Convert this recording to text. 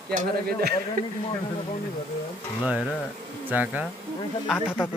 ल हेर चाका।